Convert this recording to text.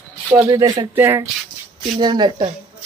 तो अभी देख सकते हैं इंडियन ट्रैक्टर।